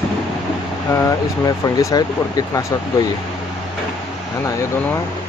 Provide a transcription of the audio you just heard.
इसमें फंगिसाइड और कीटनाशक दो ही है ना, ये दोनों है।